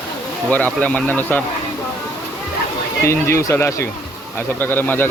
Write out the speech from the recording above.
वर आपल्या म्हणण्यानुसार तीन जीव सदाशिव अशा प्रकारे मजा.